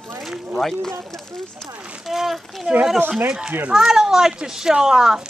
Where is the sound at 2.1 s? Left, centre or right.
Centre.